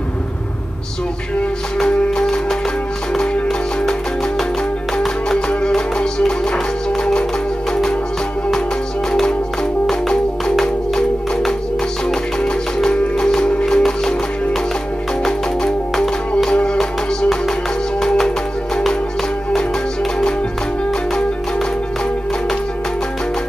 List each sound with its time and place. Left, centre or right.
4.9 s music: centre
9.8 s music: centre
18.0 s music: centre